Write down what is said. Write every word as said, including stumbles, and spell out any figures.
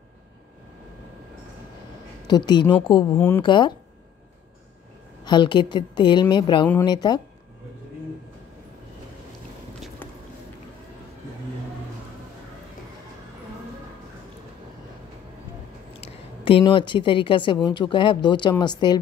तो तीनों को भून कर हल्के तेल में ब्राउन होने तक। तीनों अच्छी तरीक़ा से भून चुका है। अब दो चम्मच तेल।